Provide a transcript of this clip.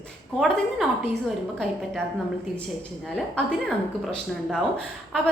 കോടതിയിൽ നിന്ന് നോട്ടീസ് വരുമ്പോൾ കൈപ്പറ്റാതെ നമ്മൾ തിരിച്ചയച്ചു കഴിഞ്ഞാൽ അതിന് നമുക്ക് പ്രശ്നം ഉണ്ടാവും. അപ്പോൾ